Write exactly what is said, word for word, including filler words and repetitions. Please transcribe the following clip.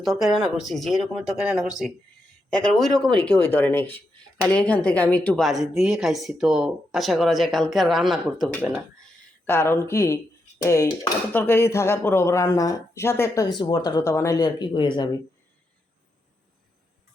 তরকারি রান্না করছি, যে রকমের তরকারি রান্না করছি একেবারে ওই রকমেরই কেউই ধরে নেই। খালি এখান থেকে আমি একটু বাজি দিয়ে খাইছি। তো আশা করা যায় কালকে আর রান্না করতে হবে না। কারণ কি, এই এত তরকারি থাকার পরও রান্না সাথে একটা কিছু ভর্তা টর্তা বানাইলে আর কি হয়ে যাবে।